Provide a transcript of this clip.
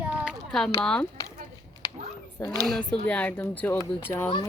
Tamam. Sana nasıl yardımcı olacağımı.